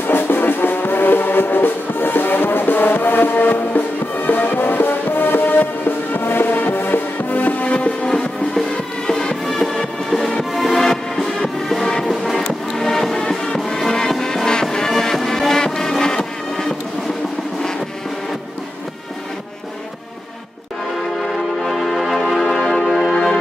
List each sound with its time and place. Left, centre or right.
0.0 s music: left
8.1 s music: centre
21.3 s music: centre